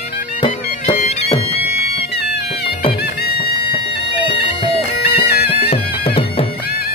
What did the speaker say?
(no speech)